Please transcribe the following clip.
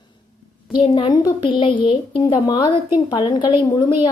என் அன்பு பிள்ளையே, இந்த மாதத்தின் பலன்களை முழுமையாக.